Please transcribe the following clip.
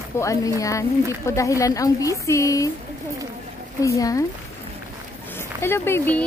Po ano yan, hindi po dahilan ang busy. Ayan. Hello, baby.